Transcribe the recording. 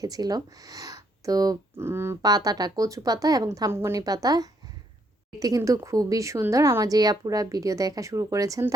রেখেছিল। তো পাতাটা কচু পাতা এবং থানকুনি পাতা দেখতে কিন্তু খুবই সুন্দর। আমার যে আপুরা ভিডিও দেখা শুরু করেছেন।